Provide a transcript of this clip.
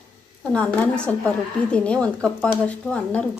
ನಾನು ಅನ್ನನೂ ಸ್ವಲ್ಪ ರುಬ್ಬಿದ್ದೀನಿ, ಒಂದು ಕಪ್ಪಾಗಷ್ಟು ಅನ್ನ.